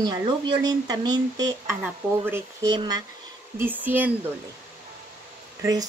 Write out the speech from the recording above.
Señaló violentamente a la pobre Gema, diciéndole: